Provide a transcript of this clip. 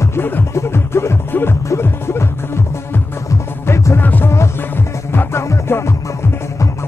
International. America.